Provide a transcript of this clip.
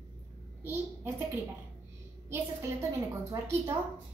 Y este creeper. Y este esqueleto viene con su arquito.